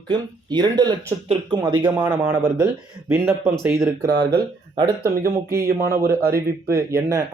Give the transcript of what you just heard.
2 லட்சத்திற்கும் அதிகமான மாணவர்கள் விண்ணப்பம் செய்திருக்கிறார்கள். அடுத்த மிக முக்கியமான ஒரு அறிவிப்பு என்ன?